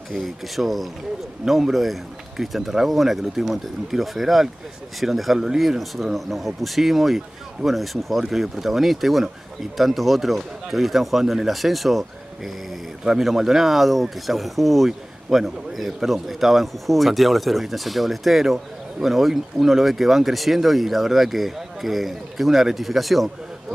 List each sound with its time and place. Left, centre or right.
0.1 s a man's voice: centre